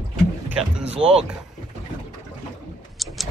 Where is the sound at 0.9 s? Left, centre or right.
Centre.